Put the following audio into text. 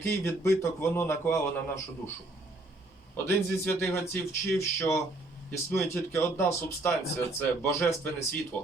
Який відбиток воно наклало на нашу душу? Один зі святих отців вчив, що існує тільки одна субстанція – це божественне світло.